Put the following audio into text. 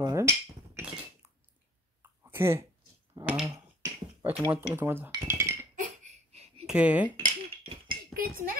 오케이. 아, 빨리 도망가자, 도망가자. 오케이. 그렇지만.